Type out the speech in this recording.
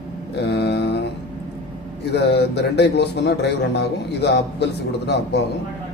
இதை இந்த ரெண்டையும் க்ளோஸ் பண்ணால் டிரைவ் ரன் ஆகும். இதை அப் பெல்ஸ் கொடுத்துட்டா அப் ஆகும்.